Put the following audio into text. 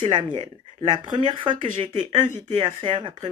C'est la mienne. La première fois que j'ai été invitée à faire la première